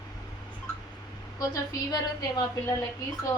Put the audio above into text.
కొంచెం ఫీవర్ ఉంది మా పిల్లలకి. సో